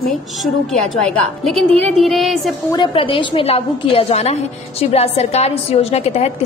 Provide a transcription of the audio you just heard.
में शुरू किया जाएगा, लेकिन धीरे धीरे इसे पूरे प्रदेश में लागू किया जाना है। शिवराज सरकार इस योजना के तहत।